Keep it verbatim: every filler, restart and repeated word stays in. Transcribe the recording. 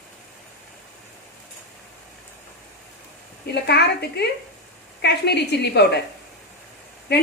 இதில் காரத்துக்கு Kashmiri chilli powder.